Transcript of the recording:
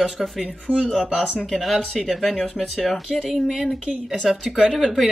Er også godt for din hud, og bare sådan generelt set er vand jo også med til at give det en mere energi. Altså, det gør det vel på en.